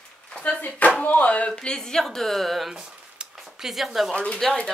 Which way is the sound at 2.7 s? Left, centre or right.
Centre.